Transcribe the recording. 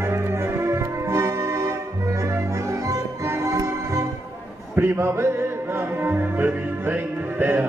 Primavera de mis 20.